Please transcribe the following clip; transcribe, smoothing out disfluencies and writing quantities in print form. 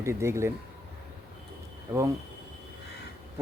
দেখলেন এবং।